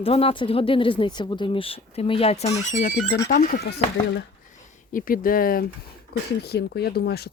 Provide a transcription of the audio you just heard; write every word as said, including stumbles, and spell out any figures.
дванадцять годин різниця буде між тими яйцями, що я під бентамку посадила, і під е, кохінхінку. Я думаю, що